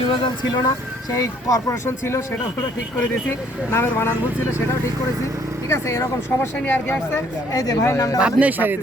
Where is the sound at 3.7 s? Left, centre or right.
Left.